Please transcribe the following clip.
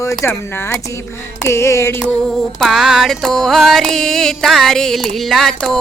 જમનાજી કેડિયું પાડતો હરી, તારી લીલા તો.